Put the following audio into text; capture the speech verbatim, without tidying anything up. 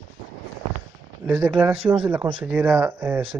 Les declaracions de la consellera eh,